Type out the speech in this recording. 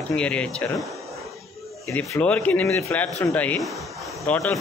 Parking area ఇచ్చారు. ఇది ఫ్లోర్కి 8 ఫ్లాట్స్ ఉంటాయి టోటల్.